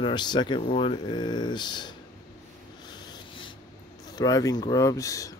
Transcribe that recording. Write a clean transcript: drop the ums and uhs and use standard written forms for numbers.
Our second one is Thriving Grubz.